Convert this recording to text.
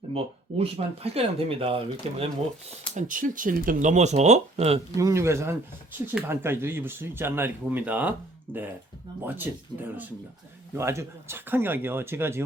뭐 50 한 8가량 됩니다. 그렇기 때문에 뭐 한 77 좀 넘어서 66에서 한 77 반까지도 입을 수 있지 않나 이렇게 봅니다. 네, 멋진, 네, 그렇습니다. 이거 아주 착한 가격. 제가 지금.